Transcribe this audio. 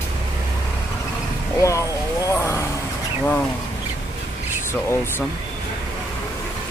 Wow, wow, wow. So awesome.